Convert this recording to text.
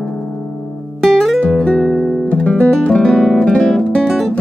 (no speech)